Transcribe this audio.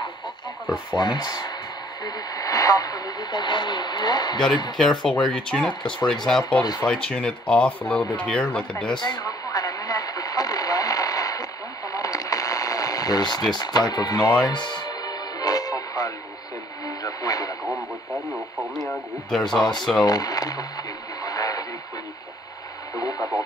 Performance. You got to be careful where you tune it, because for example, if I tune it off a little bit here, look at this. There's this type of noise. There's also